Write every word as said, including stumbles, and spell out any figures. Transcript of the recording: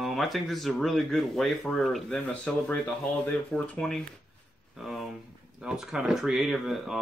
Um, I think this is a really good way for them to celebrate the holiday of four twenty. Um, that was kind of creative.